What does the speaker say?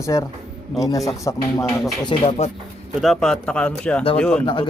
Sir, hindi nasaksak ng maayos. Kasi dapat So dapat nakaano siya. Yun, Dapat pag.